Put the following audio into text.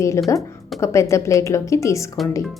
వీలుగా ఒక పెద్ద ప్లేట్లోకి తీసుకోండి.